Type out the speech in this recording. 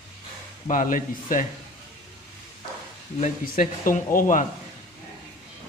បាទលេខពិសេសលេខពិសេសខ្ទង់អូសបាទ។